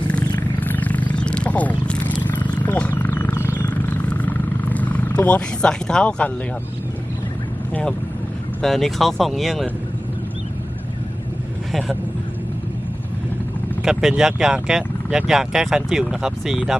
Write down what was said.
โอ้โห ตัวที่สายเท้ากันเลยครับ นี่ครับ แต่อันนี้เข้าสองเงี้ยงเลย กัดเป็นยักษ์ยางแก้คันจิ๋วนะครับ สีดำ